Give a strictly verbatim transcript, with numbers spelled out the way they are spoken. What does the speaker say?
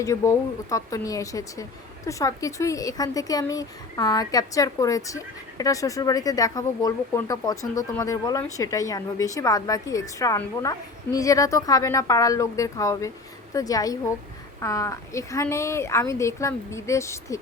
যে বউ তত্ত্ব নিয়ে এসেছে। তো সব কিছুই এখান থেকে আমি ক্যাপচার করেছি। এটা শ্বশুরবাড়িতে দেখাবো, বলবো কোনটা পছন্দ তোমাদের বলো, আমি সেটাই আনবো। বেশি বাদ বাকি এক্সট্রা আনবো না, নিজেরা তো খাবে না, পাড়ার লোকদের খাওয়াবে। তো যাই হোক, এখানে আমি দেখলাম বিদেশ থেকে।